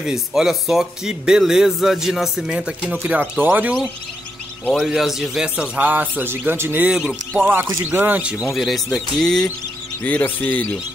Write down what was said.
Olha só que beleza de nascimento aqui no criatório. Olha as diversas raças, gigante negro, polaco gigante. Vamos ver esse daqui. Vira, filho.